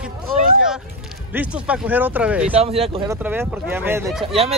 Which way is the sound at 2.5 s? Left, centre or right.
Right.